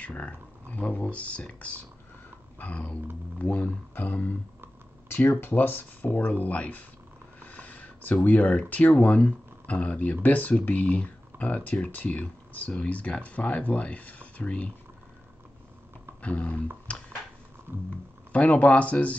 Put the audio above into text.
Sure. Level 6. 1. Tier plus 4 life. So we are tier 1. The Abyss would be tier 2. So he's got 5 life, 3. Final bosses.